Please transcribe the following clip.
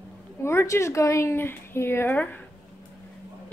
We're just going here.